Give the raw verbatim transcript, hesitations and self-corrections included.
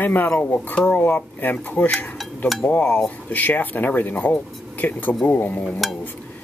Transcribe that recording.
Metal will curl up and push the ball, the shaft and everything, the whole kit and caboodle will move.